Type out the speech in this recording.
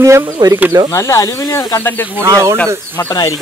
1 kilo. നല്ല aluminium content കൂടിയ മട്ടനായിരിക്കും.